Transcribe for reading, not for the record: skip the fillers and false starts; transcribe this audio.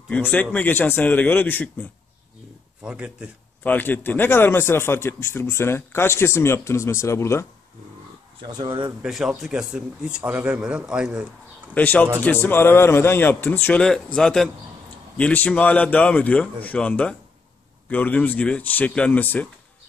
Yüksek mi geçen senelere göre, düşük mü? Fark etti. Fark etti. Ne kadar mesela fark etmiştir bu sene? Kaç kesim yaptınız mesela burada? Geçen sene 5-6 kesim hiç ara vermeden aynı. 5-6 kesim ara vermeden yaptınız. Şöyle zaten gelişim hala devam ediyor şu anda. Gördüğümüz gibi çiçeklenmesi.